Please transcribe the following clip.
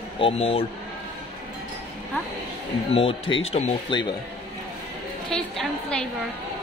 Or more? Huh? More taste or more flavor? Taste and flavor.